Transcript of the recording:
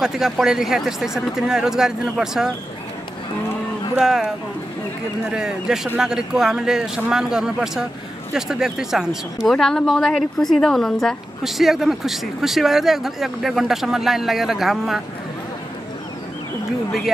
कतिका पढे लेखेका त्यस्तै छन्, तिनीहरूलाई रोजगारी दिनुपर्छ। बुढा के भन्छ अरे ज्येष्ठ नागरिकको हामीले सम्मान गर्नुपर्छ, त्यस्तो व्यक्ति चाहन्छौँ। भोट हाल्न पाउँदाखेरि खुसी त हुनुहुन्छ? खुसी, एकदमै खुसी। खुसी भएर त एकदम 1-1.5 घन्टासम्म लाइन लागेर घाममा उभि उभि।